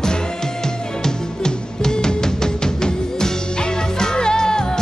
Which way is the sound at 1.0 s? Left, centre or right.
Left.